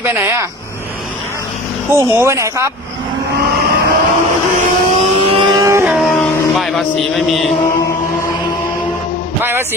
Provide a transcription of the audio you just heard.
ไปไหนอ่ะ คู่หูไปไหนครับ ป้ายภาษีไม่มี ป้ายภาษี